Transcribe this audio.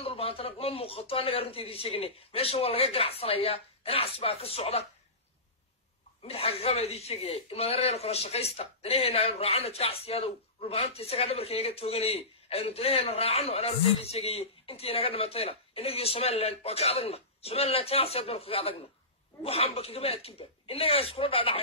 Dhulbahantana kuma muuqato. Annaga runteedii sheeganay, meesha waa laga ganacsanayaa, ganacsi baa ka socda. Mid xaqiiqa baa idiin sheegaya, ilmadeereer kala shaqaysta, danaheena aynu raacano. Jaacsiyadow, Dhulbahanta isagaa dhabarka inaga tooganayay, aynu danaheena raacano. Anaa runteedii sheegayay, intii inaga dhimatayna inagiyo Somaliland waa ka adagna. Somaliland jaacsiyaad baynu kaga adagna, waxaanba kagama adkinba, innagaa iskula dhaadhacay.